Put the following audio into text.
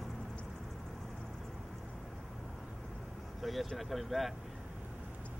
So I guess you're not coming back.